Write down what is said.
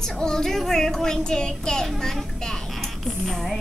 Older, we're going to get monk bags. Nice.